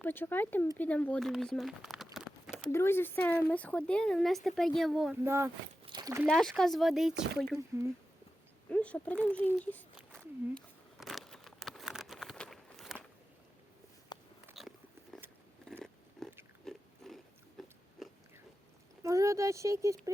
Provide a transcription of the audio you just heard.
Почекайте, ми підемо воду візьмемо. Друзі, все, ми сходили, у нас тепер є Да. пляшка з водичкою. Ну що, продовжуємо їсти. Може, дати ще якісь.